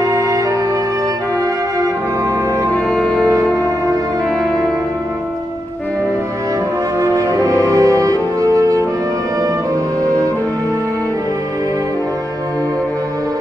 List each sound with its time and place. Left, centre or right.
2.9 s music: centre
7.3 s music: right